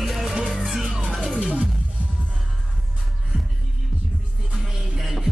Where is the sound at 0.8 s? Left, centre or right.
Right.